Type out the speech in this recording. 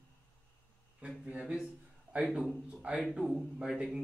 Next we have is I2. So I2, by taking